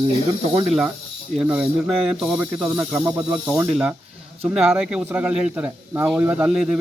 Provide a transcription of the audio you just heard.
ಇದನ್ನು ತೊಗೊಂಡಿಲ್ಲ. ಏನು ನಿರ್ಣಯ ಏನು ತೊಗೋಬೇಕಿತ್ತು ಅದನ್ನು ಕ್ರಮಬದ್ಧವಾಗಿ ತೊಗೊಂಡಿಲ್ಲ. ಸುಮ್ಮನೆ ಆರೈಕೆ ಉತ್ತರಗಳು ಹೇಳ್ತಾರೆ. ನಾವು ಇವತ್ತು ಅಲ್ಲಿದ್ದೀವಿ.